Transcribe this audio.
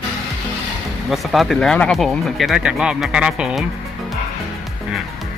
รถสตาร์ทติดแล้วนะครับผมสังเกตได้จากรอบนะครับผม